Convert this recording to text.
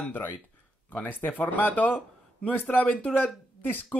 Android. Con este formato, nuestra aventura.